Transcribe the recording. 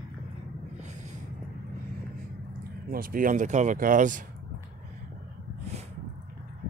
Must be undercover cars.